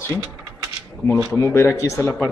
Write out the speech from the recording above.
¿Sí? Como lo podemos ver, aquí está la parte.